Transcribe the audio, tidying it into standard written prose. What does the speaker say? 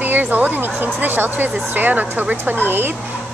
Years old, and he came to the shelter as a stray on October 28th.